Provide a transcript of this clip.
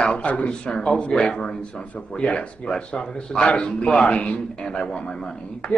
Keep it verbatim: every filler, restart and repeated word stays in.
Doubts, I was- concerns, oh, yeah. wavering, so on and so forth, yes, Yeah, yeah, but so I mean, this is not a I'm surprise. leaving and I want my money.